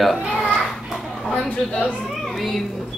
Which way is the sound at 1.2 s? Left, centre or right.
Centre.